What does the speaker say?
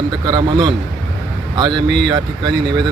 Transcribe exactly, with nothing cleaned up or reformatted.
बंद करा म्हणून आज आम्ही या ठिकाणी निवेदन.